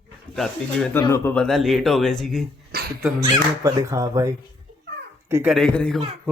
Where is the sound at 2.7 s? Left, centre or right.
Right.